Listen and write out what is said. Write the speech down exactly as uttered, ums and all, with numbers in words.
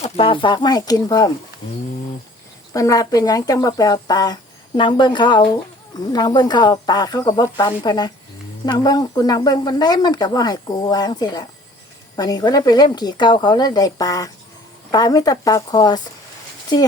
เอาปลาฝากมาให้กินพร้อม อืม เพิ่นว่าเป็นหยังจังบ่ไปเอาปลานางเบิ่งเขาเอานางเบิ่งเขาเอาปลาเขาก็บ่ปันพะนะนางเบิ่งกูนางเบิ่งปานใดมันก็บ่ให้กูวาจั่งซี้ล่ะวันนี้ก็เลยไปเล่มขี่เก่าเขาเลยได้ปลาปลามีแต่ปลาคอสี่